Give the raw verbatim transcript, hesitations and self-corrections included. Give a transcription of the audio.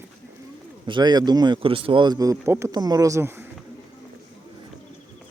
Вже, я думаю, користувались би попитом морозиво.